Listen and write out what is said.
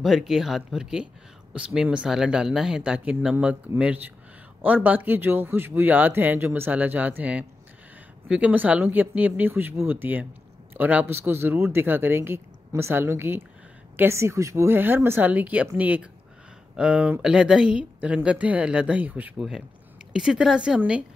भर के, हाथ भर के उसमें मसाला डालना है, ताकि नमक, मिर्च और बाकी जो खुशबूयात हैं, जो मसाला जात हैं, क्योंकि मसालों की अपनी अपनी खुशबू होती है और आप उसको ज़रूर देखा करें कि मसालों की कैसी खुशबू है। हर मसाले की अपनी एक अलहदा ही रंगत है, अलहदा ही खुशबू है। इसी तरह से हमने।